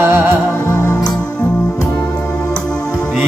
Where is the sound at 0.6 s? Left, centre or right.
Left.